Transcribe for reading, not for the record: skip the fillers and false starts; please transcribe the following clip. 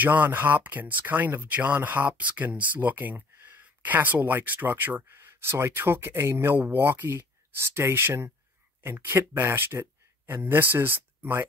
John Hopkins, kind of John Hopkins looking castle-like structure. So I took a Milwaukee station and kitbashed it, and this is my